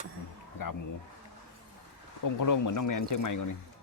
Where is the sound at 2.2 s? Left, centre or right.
Left.